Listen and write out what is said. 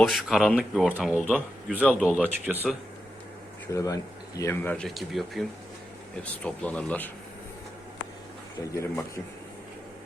Boş, karanlık bir ortam oldu. Güzel de oldu açıkçası. Şöyle ben yem verecek gibi yapayım. Hepsi toplanırlar. Şöyle gelin bakayım.